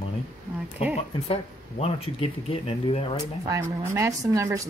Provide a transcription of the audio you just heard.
Money. Okay. Oh, in fact, why don't you get to getting and do that right now? Fine, we're going to match some numbers.